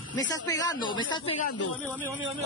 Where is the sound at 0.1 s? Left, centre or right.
Centre.